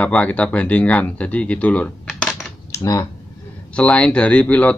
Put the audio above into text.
Apa kita bandingkan. Jadi gitu lur. Nah, selain dari pilot.